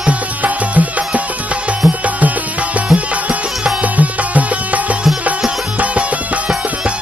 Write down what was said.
(no speech)